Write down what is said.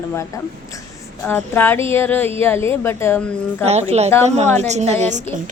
అనమాట. Third year ఇవ్వాలి, but ఇంకా అప్పుడు ఇద్దాము అనే టయానికి.